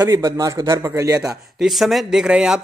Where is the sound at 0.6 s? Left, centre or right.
Right.